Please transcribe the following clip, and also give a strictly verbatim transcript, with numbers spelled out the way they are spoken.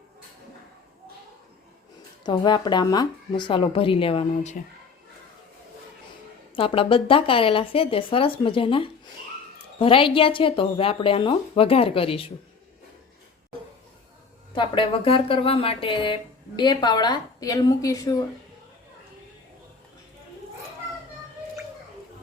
તો હવે આપણે આમાં મસાલો ભરી લેવાનો છે. તો આપણા બધા કારેલા છે તે સરસ મજાના ભરાઈ ગયા છે. તો હવે આપણે આનો વઘાર કરીશું. તો આપણે વઘાર કરવા માટે બે પાવડા તેલ મૂકીશું.